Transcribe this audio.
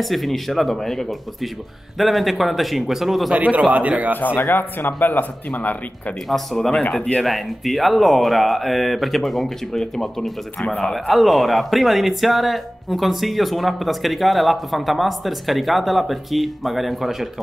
Si finisce la domenica col posticipo delle 20:45. Saluto, salve Ben ritrovati, Claudio. Ragazzi. Ciao ragazzi, una bella settimana ricca di Assolutamente di eventi. Allora, perché poi comunque ci proiettiamo al turno infrasettimanale. Allora, prima di iniziare, un consiglio su un'app da scaricare, l'app Fantamaster, scaricatela per chi magari ancora cerca.